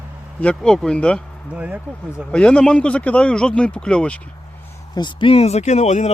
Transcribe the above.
Як окунь, да? Да, як окунь загнав. А я на манку закидаю, жодної покльовочки. Спінінг закинув один раз.